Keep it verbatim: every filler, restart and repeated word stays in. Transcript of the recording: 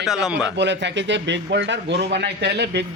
লম্বা। বলে থাকি যে বিগ বোল্ডার গরু বানাইতে হলে বিগ।